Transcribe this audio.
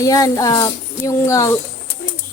Ayan, yung